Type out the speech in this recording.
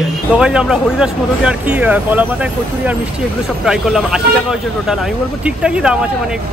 তো ভাই আমরা হরিদাস মোদকে আর কি কলা পাতায় কচুরি আর মিষ্টি এগুলো সব ট্রাই করলাম। 80 টাকা হয়েছে টোটাল। আমি বলবো ঠিকঠাকই দাম আছে, মানে।